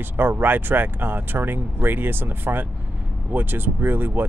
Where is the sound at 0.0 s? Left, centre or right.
Right.